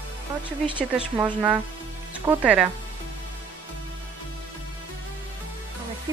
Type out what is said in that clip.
Oczywiście też można skutera.